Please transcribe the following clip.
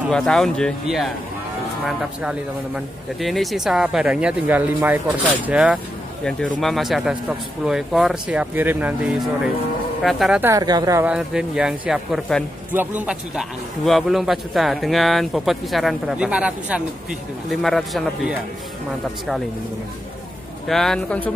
2 tahun, J. Iya. Mantap sekali teman-teman. Jadi ini sisa barangnya tinggal 5 ekor saja. Yang di rumah masih ada stok 10 ekor, siap kirim nanti sore. Rata-rata harga berapa Nurdin yang siap kurban? 24 jutaan. 24 juta dengan bobot kisaran berapa? 500-an lebih itu, Mas. 500-an lebih. Iya. Mantap sekali ini teman-teman. Dan konsumen